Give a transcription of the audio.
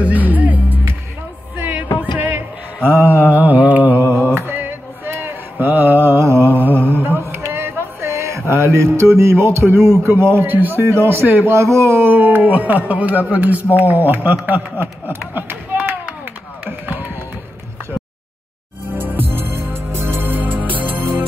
Vas-y. Danser, danser. Ah, danser, danser. Ah. Danser, danser. Allez, Tony, montre-nous comment tu sais danser. Bravo. Vos applaudissements.